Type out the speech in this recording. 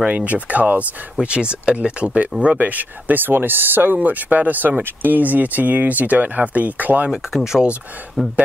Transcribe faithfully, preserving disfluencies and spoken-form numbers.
Range of cars, which is a little bit rubbish. This one is so much better, so much easier to use. You don't have the climate controls.